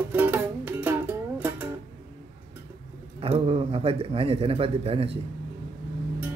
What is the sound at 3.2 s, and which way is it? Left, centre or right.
A man's voice, right.